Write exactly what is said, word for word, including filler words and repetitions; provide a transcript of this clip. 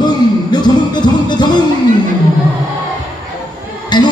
มึงเดี๋ยวทะมึงเดี๋ยวทะมึงเดี๋ยวทะมึง